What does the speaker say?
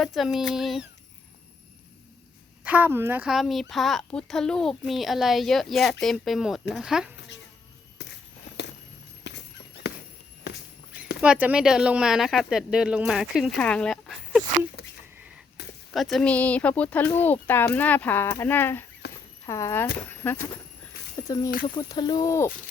ก็จะมี ถ้ำนะคะ มีพระพุทธรูปมีอะไรเยอะแยะเต็มไปหมดนะคะ ว่าจะไม่เดินลงมานะคะ แต่เดินลงมาครึ่งทางแล้ว ก็จะมีพระพุทธรูปตามหน้าผา นะคะ ก็จะมีพระพุทธรูป